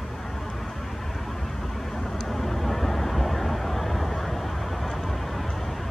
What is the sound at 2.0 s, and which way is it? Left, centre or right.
Vehicle, centre.